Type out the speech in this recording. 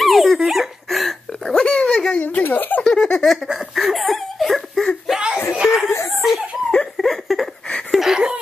Uy, me caí encima.